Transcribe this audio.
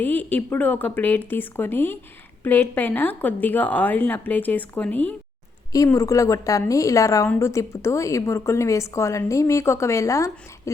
ఇప్పుడు ఒక ప్లేట్ తీసుకొని ప్లేట్ పైన కొద్దిగా ఆయిల్ని అప్లై చేసుకొని ఈ మురుకుల గొట్టాన్ని ఇలా రౌండ్ తిప్పుతూ ఈ మురుకుల్ని వేసుకోవాలండి. మీకు ఒకవేళ